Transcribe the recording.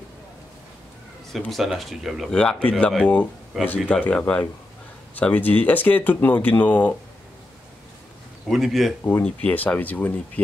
Se pou sa n achte dyab la. Rapid l ap ba w rezilta travay ou. Sa vle di, èske tout non ki non. Rony Pierre. Rony Pierre, sa vle di Rony Pierre.